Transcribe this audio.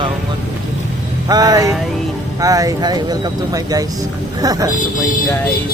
Hi. Hi, hi. Welcome to my guys. To my guys.